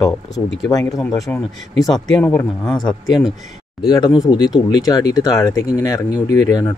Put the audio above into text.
അപ്പോൾ ശ്രുതിക്ക് ഭയങ്കര സന്തോഷമാണ്. നീ സത്യമാണോ പറഞ്ഞത്? ആ സത്യമാണ്. ഇത് കേട്ടെന്ന് ശ്രുതി തുള്ളി ചാടിയിട്ട് താഴത്തേക്ക് ഇങ്ങനെ ഇറങ്ങി ഓടി വരികയാണ്.